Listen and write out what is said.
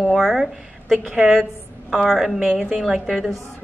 The kids are amazing. Like, they're the